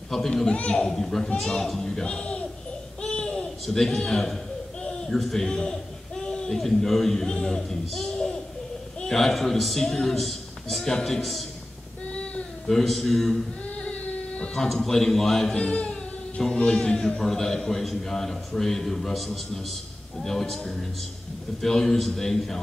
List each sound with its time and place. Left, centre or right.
0.4 s a man's voice: centre
3.0 s a sound: centre
5.2 s a man's voice: centre
12.1 s a sound: left
12.6 s a man's voice: centre
14.4 s a man's voice: centre
15.5 s a man's voice: left; by 22.6 s centre